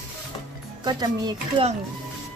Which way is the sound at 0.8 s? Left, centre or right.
Centre.